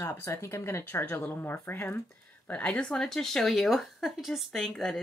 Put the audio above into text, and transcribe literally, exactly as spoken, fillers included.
So I think I'm gonna charge a little more for him. But I just wanted to show you. I just think that